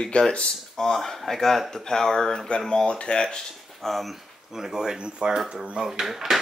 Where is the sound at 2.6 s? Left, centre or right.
Left.